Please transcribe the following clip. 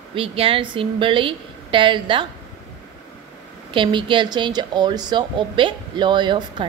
We can simply tell the chemical change also obey law of.